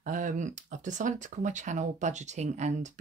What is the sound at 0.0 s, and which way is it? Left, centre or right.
Speech, right.